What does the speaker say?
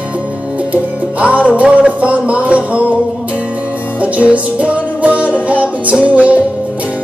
I don't wanna find my home. I just wonder what happened to it.